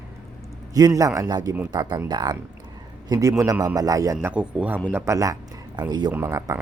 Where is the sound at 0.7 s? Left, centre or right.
Right.